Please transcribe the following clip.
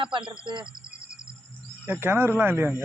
என்ன பண்ணுறது? ஏன் கிணறுலாம் இல்லையாங்க?